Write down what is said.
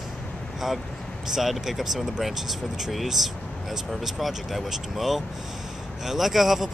Had decided to pick up some of the branches for the trees as part of his project. I wished him well. And like a Hufflepuff.